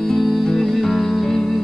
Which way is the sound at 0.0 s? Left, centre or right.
Centre.